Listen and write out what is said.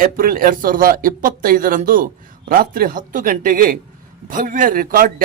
April 2025ರಂದು ರಾತ್ರಿ 10 ಗಂಟೆಗೆ ಭವ್ಯ record.